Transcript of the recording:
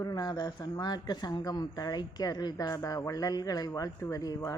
குருநாதா சன்மார்க்க சங்கம் தழைக்க அருள்தாதா வள்ளல்களில் வாழ்த்துவதே.